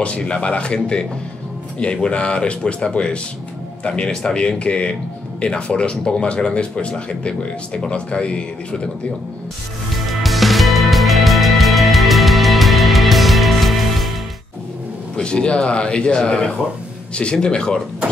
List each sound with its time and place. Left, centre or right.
0.0 s speech: left
1.8 s speech: left
10.0 s music: centre
15.1 s speech: centre